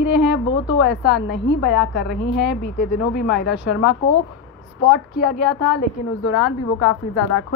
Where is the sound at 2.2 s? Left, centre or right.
Left.